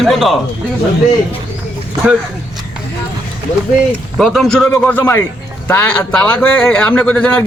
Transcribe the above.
কত? প্রথম শুরু হবে গরজামাই তালাক হয়ে আপনি কইতেছেন আর।